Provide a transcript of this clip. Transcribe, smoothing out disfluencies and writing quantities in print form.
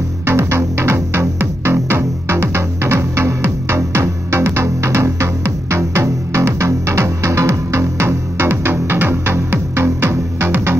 (no speech)